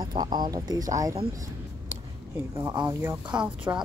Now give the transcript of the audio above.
For all of these items. Here you go, all your cough drops.